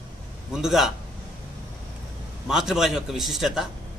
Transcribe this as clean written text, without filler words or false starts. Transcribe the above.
ముందుగా మాతృభాష యొక్క విశిష్టత.